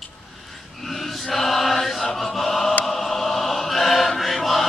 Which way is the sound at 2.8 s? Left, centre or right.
Centre.